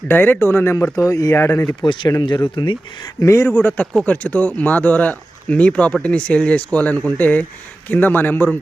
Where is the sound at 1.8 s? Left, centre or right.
Left.